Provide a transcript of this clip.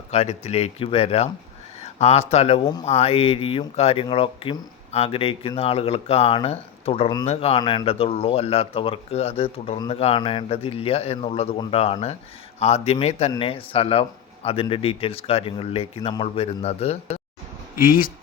കാര്യത്തിലേക്ക് വരാം. ആ സ്ഥലവും ആ ഏരിയയും കാര്യങ്ങളൊക്കെയും ആഗ്രഹിക്കുന്ന ആളുകൾക്കാണ് തുടർന്ന് കാണേണ്ടതുള്ളൂ. അല്ലാത്തവർക്ക് അത് തുടർന്ന് കാണേണ്ടതില്ല എന്നുള്ളത് കൊണ്ടാണ് ആദ്യമേ തന്നെ സ്ഥലം, അതിന്റെ ഡീറ്റെയിൽസ് കാര്യങ്ങളിലേക്ക് നമ്മൾ വരുന്നത്. ഈ